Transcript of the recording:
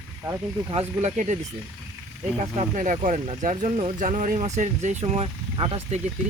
তারা কিন্তু ঘাসগুলা কেটে দিছে। এই কাজটা আপনারা করেন না, যার জন্য জানুয়ারি মাসের যেই সময় 28 থেকে 30।